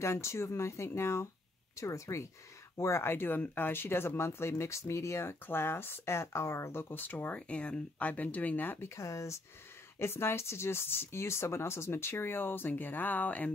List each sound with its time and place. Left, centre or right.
0.0 s speech: left
1.8 s speech: left
2.8 s speech: left
5.5 s speech: left
6.7 s speech: left
7.3 s speech: left
8.8 s speech: left
9.9 s speech: left